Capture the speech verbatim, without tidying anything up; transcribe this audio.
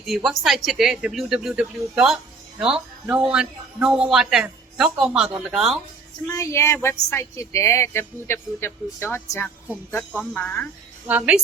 ဒီ website ဖြစ်တဲ့ w w w dot နော် no one no one dot com မှာတော့၎င်း ကျမရဲ့ website ဖြစ်တဲ့ w w w dot jakhum dot com မှာ မိတ်